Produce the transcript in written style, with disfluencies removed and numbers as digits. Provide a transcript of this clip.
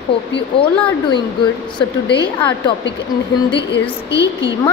Hope you all are doing good. So today our topic in Hindi is E ki.